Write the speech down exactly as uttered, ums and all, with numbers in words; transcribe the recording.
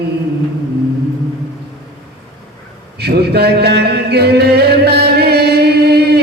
Suka kanggele.